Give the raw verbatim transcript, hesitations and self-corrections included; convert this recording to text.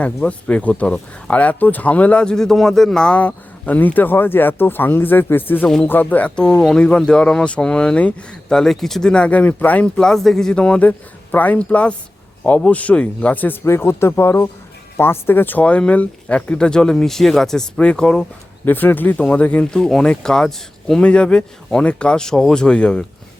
একবার স্প্রে করতে পারো। আর এত ঝামেলা যদি তোমাদের না নিতে হয় যে এত ফাঙ্গিসাইড, পেস্টিসাইড, অনুখাদ্য, এত অনির্বাণ দেওয়ার আমার সময় নেই, তাহলে কিছুদিন আগে আমি প্রাইম প্লাস দেখেছি তোমাদের। প্রাইম প্লাস অবশ্যই গাছে স্প্রে করতে পারো। পাঁচ থেকে ছয় এম এল এক লিটার জলে মিশিয়ে গাছে স্প্রে করো। ডেফিনেটলি তোমাদের কিন্তু অনেক কাজ কমে যাবে, অনেক কাজ সহজ হয়ে যাবে।